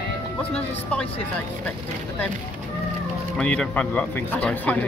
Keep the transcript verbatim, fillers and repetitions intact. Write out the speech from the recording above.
It wasn't as spicy as I expected, but then When you don't find a lot of things spicy, I don't find do